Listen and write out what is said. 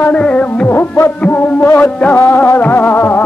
محبتون موچارا.